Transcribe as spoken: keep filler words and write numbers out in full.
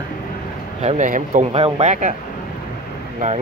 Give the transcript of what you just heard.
Hẻm này hẻm cùng phải không bác á? Là.